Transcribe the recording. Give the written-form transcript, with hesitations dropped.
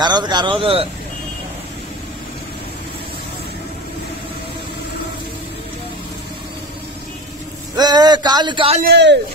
కరవదు కరవదు. కాలు కాలు.